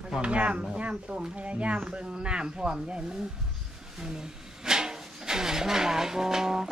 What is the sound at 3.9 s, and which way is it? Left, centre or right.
Speech, centre.